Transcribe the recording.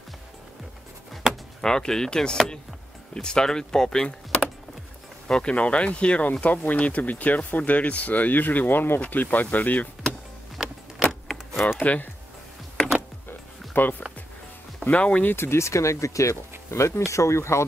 Okay, you can see it started popping. Okay, now right here on top we need to be careful. There is usually one more clip, I believe. Okay, perfect. Now we need to disconnect the cable. Let me show you how.